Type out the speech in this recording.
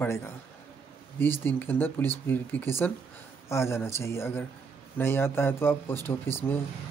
पड़ेगा। 20 दिन के अंदर पुलिस वेरिफिकेशन आ जाना चाहिए। अगर नहीं आता है तो आप पोस्ट ऑफिस में।